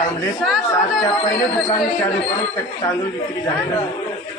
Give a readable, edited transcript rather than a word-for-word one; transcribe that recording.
थांबले. 7च्या पहिले दुकान चालू करून तांदूळ विक्री झाले.